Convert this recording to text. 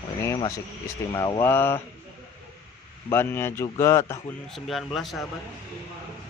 Ini masih istimewa. Bannya juga tahun 19 sahabat.